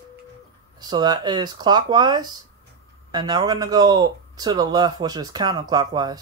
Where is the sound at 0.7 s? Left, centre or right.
Centre.